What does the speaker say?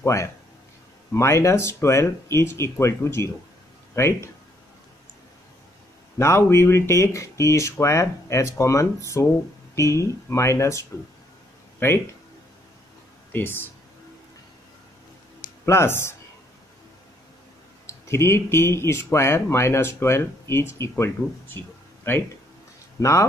Square minus 12 is equal to 0, right? Now we will take t square as common, so t minus 2, right? This plus 3t square minus 12 is equal to 0, right? Now.